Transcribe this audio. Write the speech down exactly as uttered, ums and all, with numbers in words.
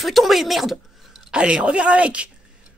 Fais tomber, merde. Allez, reviens là, mec.